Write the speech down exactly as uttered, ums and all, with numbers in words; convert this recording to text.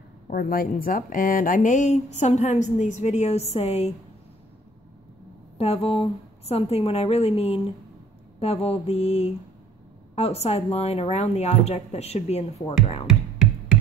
or lightens up. And I may sometimes in these videos say bevel something when I really mean bevel the outside line around the object that should be in the foreground.